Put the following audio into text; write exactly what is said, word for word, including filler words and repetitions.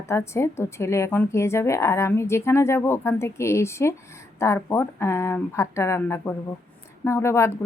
আছে, তো ছেলে এখন খেয়ে যাবে, আর আমি যেখানে যাব ওখান থেকে এসে তারপর ভাতটা রান্না করব, না হলে ভাতগুলো।